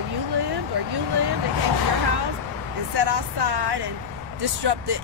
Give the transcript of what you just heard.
You lived or you lived, they came to your house and sat outside and disrupted.